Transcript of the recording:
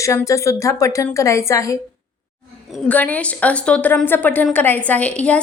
सुद्धा पठण करायचं आहे. गणेश स्तोत्रमचं पठण करायचं आहे. या.